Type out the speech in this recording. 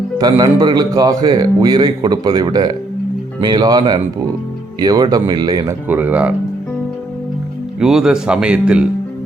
தன் நண்பர்களுக்காக உயிரை கொடுப்பதை விட மேலான அன்பு எவரிடம் இல்லை என கூறுகிறார். யூத சமயத்தில்